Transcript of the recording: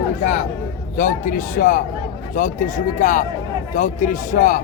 টাকা, 3400, 3400 টাকা, 3400।